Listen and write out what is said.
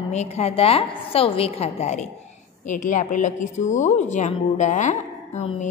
અમે ખાધા, સૌએ ખાધા રે. એટલે આપણે લખીશું જાંબુડા અમે.